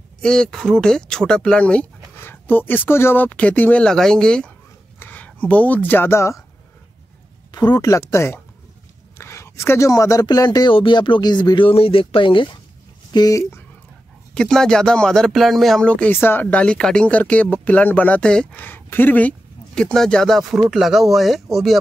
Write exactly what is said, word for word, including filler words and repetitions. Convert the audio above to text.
ये एक फ्रूट है छोटा प्लांट में ही, तो इसको जब आप खेती में लगाएंगे बहुत ज़्यादा फ्रूट लगता है। इसका जो मदर प्लांट है वो भी आप लोग इस वीडियो में ही देख पाएंगे कि कितना ज़्यादा मदर प्लांट में हम लोग ऐसा डाली कटिंग करके प्लांट बनाते हैं, फिर भी कितना ज़्यादा फ्रूट लगा हुआ है वो भी।